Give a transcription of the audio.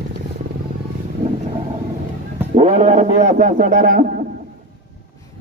Ya, luar biasa saudara.